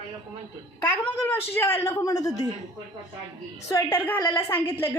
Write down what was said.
का ग मंगल मावशी जेवायला नको म्हणत होती? स्वेटर घालायला सांगितलं.